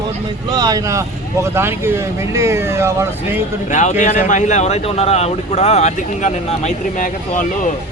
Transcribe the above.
గవర్నమెంట్లో ఆయన ఒక దానికి వెళ్ళి వాళ్ళ స్నేహితుడికి రేవతి అనే మహిళ ఎవరైతే ఉన్నారో ఆవిడకి కూడా ఆర్థికంగా నిన్న మైత్రి మేకర్స్ వాళ్ళు.